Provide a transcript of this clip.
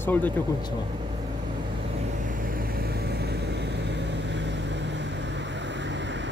서울대학교 근처.